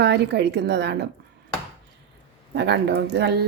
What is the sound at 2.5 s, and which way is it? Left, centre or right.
Speech, right.